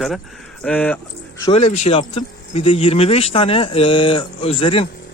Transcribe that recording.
Şöyle bir şey yaptım. Bir de 25 tane Özer'in.